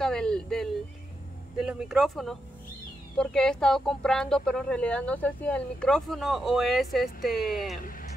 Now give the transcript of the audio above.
De los micrófonos, porque he estado comprando, pero en realidad no sé si es el micrófono o es.